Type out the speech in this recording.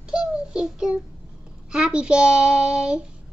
Timmy circle. Happy face.